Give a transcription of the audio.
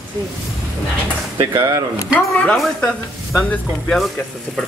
Sí. Nice. Te cagaron. Bravo está tan desconfiado que hasta se